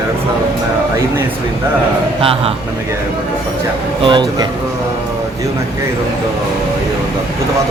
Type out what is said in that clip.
2005ನೇ ಇಸ್ವಿಯಿಂದ ಹಾಂ ಹಾಂ ನಮಗೆ ಭಟ್ರು ಪರಿಚಯ. ಜೀವನಕ್ಕೆ ಇದೊಂದು ಅದ್ಭುತವಾದ.